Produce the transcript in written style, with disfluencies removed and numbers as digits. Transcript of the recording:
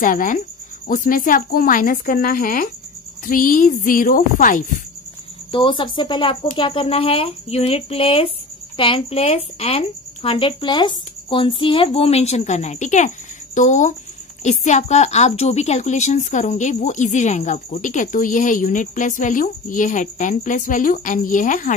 7, उसमें से आपको माइनस करना है 305। तो सबसे पहले आपको क्या करना है, unit place, 10 place and 100 place कौन सी है वो मेंशन करना है, ठीक है। तो इससे आपका, आप जो भी कैलकुलेशंस करोगे वो इजी जाएगा आपको, ठीक है। तो ये है unit place value, ये है 10 place value and ये है।